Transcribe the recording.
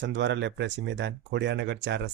દ્વારા લેપ્રેસી મેદાન, ખોડિયારનગર ચાર.